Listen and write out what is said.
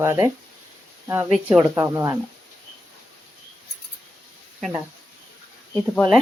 വെച്ച് കൊടുക്കാവുന്നതാണ്. കണ്ടോ, ഇതുപോലെ.